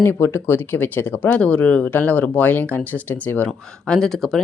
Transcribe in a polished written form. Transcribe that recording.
தண்ணி போட்டு கொதிக்க வச்சதுக்கப்புறம் அது ஒரு நல்ல ஒரு பாயிலிங் கன்சிஸ்டன்சி வரும். வந்ததுக்கப்புறம்.